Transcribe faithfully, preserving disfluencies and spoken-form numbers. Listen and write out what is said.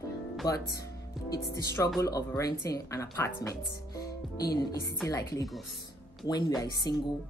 But it's the struggle of renting an apartment in a city like Lagos when you are a single.